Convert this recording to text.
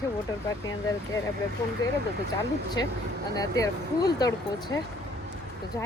Water પાર્કની અંદર અત્યારે આપણે ફોન કર્યો હતો તો ચાલુ જ છે અને અત્યારે ફૂલ તડકો છે. તો.